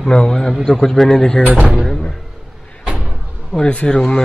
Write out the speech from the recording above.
ना हुआ है, अभी तो कुछ भी नहीं दिखेगा कैमरे में। और इसी रूम में।